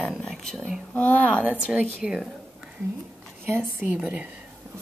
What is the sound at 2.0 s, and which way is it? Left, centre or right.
Speech, centre.